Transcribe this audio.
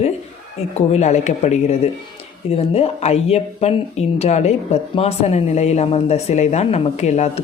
இக்கோவில் அழைக்கப்படுகிறது. இது வந்து ஐயப்பன் என்றாலே பத்மாசன நிலையில் அமர்ந்த சிலை தான் நமக்கு எல்லாத்துக்கும்.